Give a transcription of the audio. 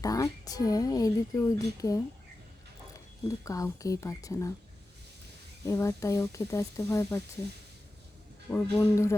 ডাকছে এদিকে ওইদিকে, কিন্তু কাউকেই পাচ্ছে না। এবার তাই ও খেতে আসতে ভয় পাচ্ছে। ওর বন্ধুরা।